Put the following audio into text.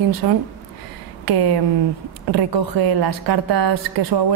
Dickinson, que recoge las cartas que su abuela